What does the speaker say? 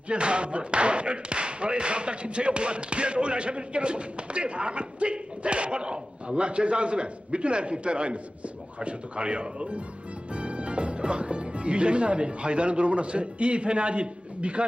Cezanızı. Ulan etrafta kimse yok ulan. Biraz oynaşabiliriz. Gel. Allah cezanızı versin. Bütün erkekler aynısınız. Ulan kaçırdı karı ya. Bünyamin abi. Haydar'ın durumu nasıl? İyi, fena değil. Birkaç